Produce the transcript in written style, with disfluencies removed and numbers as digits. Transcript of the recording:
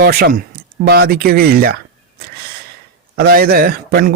ദോഷം ബാധിക്കുകയില്ല. അതായത്.